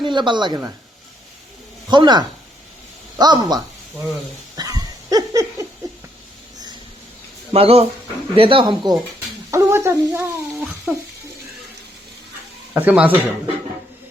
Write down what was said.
নিলে ভাল লাগে না? খাও না। ও বাবা। মাগো, দে দাও হামকো আলু ভাজা। আজকে মাছ আছে।